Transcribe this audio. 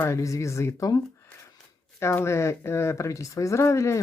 З візитом. Але правительство Ізраїля.